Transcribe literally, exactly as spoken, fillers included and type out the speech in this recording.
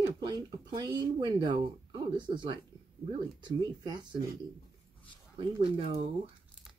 A plain, a plain window. Oh, this is like really, to me, fascinating. Plain window.